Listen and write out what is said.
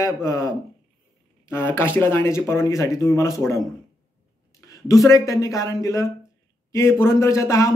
काशीला जाण्याची परवानगीसाठी तुम्ही मला सोडा म्हणून. दुसरं एक त्यांनी कारण दिलं की पुरंदरच्या हा.